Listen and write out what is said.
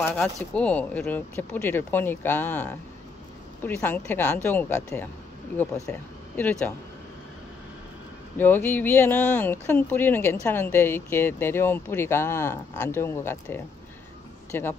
와가지고 이렇게 뿌리를 보니까 뿌리 상태가 안 좋은 것 같아요. 이거 보세요. 이러죠? 여기 위에는 큰 뿌리는 괜찮은데 이렇게 내려온 뿌리가 안 좋은 것 같아요. 제가.